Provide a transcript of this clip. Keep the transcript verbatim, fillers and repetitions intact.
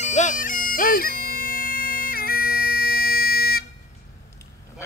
Left. Hey.